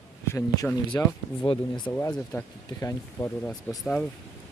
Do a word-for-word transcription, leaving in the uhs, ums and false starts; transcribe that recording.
Ще нічого не взяв, в воду не залазив, так тут тихенько пару раз поставив.